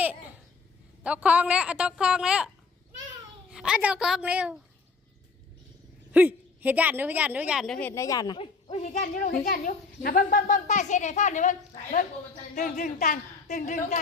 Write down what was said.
ตกคลองแล้ว เอาตกคลองแล้ว เอาตกคลองแล้ว เฮ้ย เฮ็ดย่านเด้อ ย่านเด้อ ย่านเด้อ เฮ็ดได้ย่านนะ อุ้ย เฮ็ดย่านอยู่ลูก เฮ็ดย่านอยู่ อ่ะ เบิ่ง เบิ่ง เบิ่ง ป้าเช็ดให้พ่อเนี่ย เบิ่ง เบิ่ง ตึงตึงตัง ตึงตึงตั